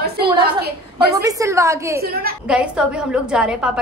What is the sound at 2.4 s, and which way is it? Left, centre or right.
A woman's voice, centre.